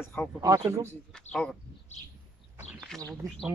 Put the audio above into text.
Халық. Аты кім? Талғат.